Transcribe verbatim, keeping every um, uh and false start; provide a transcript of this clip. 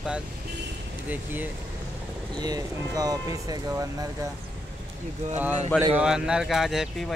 देखिए ये उनका ऑफिस है गवर्नर का। ये और बड़े गवर्नर का आज हैप्पी।